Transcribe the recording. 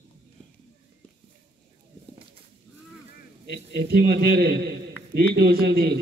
ଏଥିମଧ୍ୟରେ ବିଟ୍ ହେଉଛନ୍ତି।